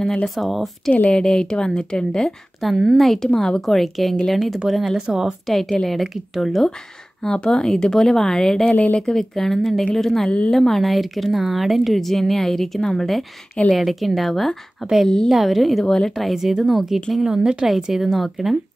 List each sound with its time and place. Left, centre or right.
0.0 s speech: centre
0.4 s a woman's voice: centre
1.1 s speech: centre
2.6 s a woman's voice: centre
4.9 s a woman's voice: centre
5.5 s a woman's voice: centre
8.6 s speech: left
9.1 s a woman's voice: centre
15.8 s speech: centre
16.3 s a woman's voice: centre
17.3 s a woman's voice: right
17.6 s a woman's voice: centre